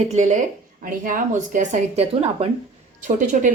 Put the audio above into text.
घेतलेलं आहे आणि ह्या मोजक्या साहित्यातून आपण छोटे छोटे.